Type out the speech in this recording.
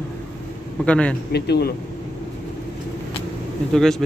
Magkano yan? 21. Ito guys,